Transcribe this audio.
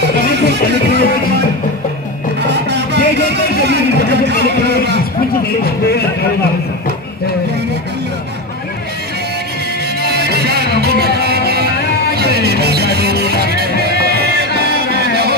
Da Hassan Ali Kawoji. Dogon ɗan Kabiru da Hassan Ali Kawoji su kunce zaren su, kowa ya kawo zarensa.